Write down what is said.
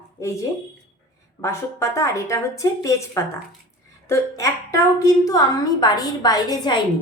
এই যে বাসক পাতা, আর এটা হচ্ছে তেজপাতা। তো একটাও কিন্তু আমি বাড়ির বাইরে যাইনি।